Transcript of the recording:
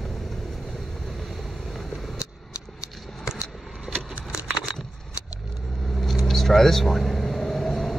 Let's try this one.